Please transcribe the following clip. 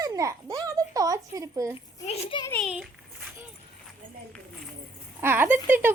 തന്നെ. ദേ അതിട്ടോ ആ ചെരുപ്പ്. ആ, അതിട്ടിട്ട്.